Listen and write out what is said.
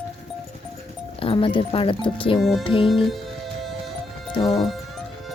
আমাদের পাড়ার তো কেউ ওঠেইনি। তো।